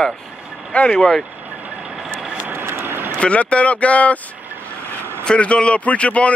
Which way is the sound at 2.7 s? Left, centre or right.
Right.